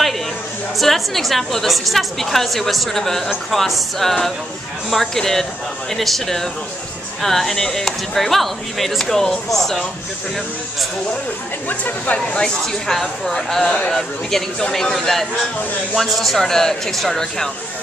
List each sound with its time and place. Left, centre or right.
0.7 s speech: centre
12.3 s speech: centre
12.8 s speech: centre